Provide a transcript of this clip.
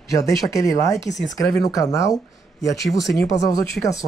Já deixa aquele like, se inscreve no canal e ativa o sininho para as novas notificações.